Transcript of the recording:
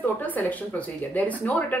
Total selection procedure. There is no written